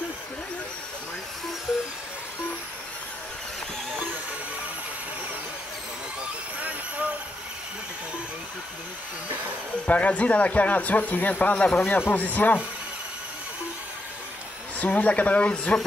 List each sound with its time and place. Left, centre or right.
9.8 s speech: left
11.6 s speech: left
12.1 s speech: left
14.8 s speech: left